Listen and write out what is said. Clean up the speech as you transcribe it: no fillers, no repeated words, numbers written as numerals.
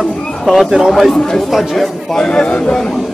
Com a lateral mais montadinha com o Fábio.